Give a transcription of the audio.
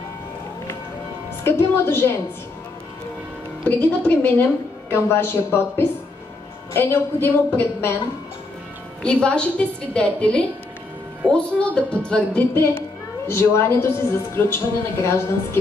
Скъпи младоженци, преди да преминем към вашия подпис, е необходимо пред мен и вашите свидетели устно да потвърдите желанието си за сключване на граждански